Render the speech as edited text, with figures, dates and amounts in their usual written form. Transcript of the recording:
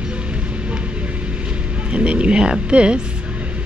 And then you have this.